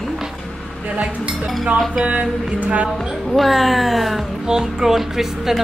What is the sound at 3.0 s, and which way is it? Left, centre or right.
Speech, centre.